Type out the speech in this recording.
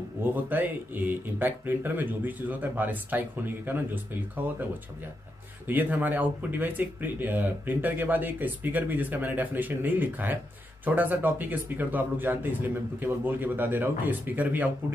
वो होता है इम्पैक्ट प्रिंटर में जो भी चीज़ होता है बाहर स्ट्राइक होने के कारण जो उस पर लिखा होता है वो छप जाता है। तो ये थे हमारे आउटपुट डिवाइस। एक प्रिंटर के बाद एक स्पीकर भी, जिसका मैंने डेफिनेशन नहीं लिखा है, छोटा सा टॉपिक है, स्पीकर तो आप लोग जानते हैं, इसलिए मैं केवल बोल के बता दे रहा हूँ कि स्पीकर भी आउटपुट।